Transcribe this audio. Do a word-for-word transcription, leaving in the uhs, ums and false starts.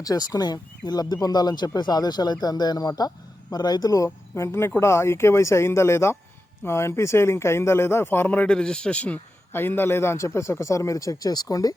చేసుకుని ఈ లబ్ధి పొందాలని చెప్పేసి ఆదేశాలు అయితే అందాయన్నమాట. మరి రైతులు వెంటనే కూడా ఈకేవైసీ అయిందా లేదా, ఎన్పిసిఐ లింక్ అయిందా లేదా, farmer ID registration అయిందా లేదా అని చెప్పేసి ఒకసారి మీరు చెక్ చేసుకోండి.